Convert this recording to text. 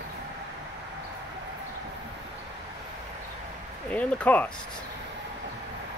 And the cost.